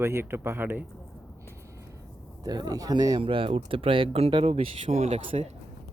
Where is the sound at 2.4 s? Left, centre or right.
Right.